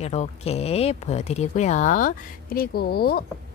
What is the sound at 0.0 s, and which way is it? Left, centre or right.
Speech, left.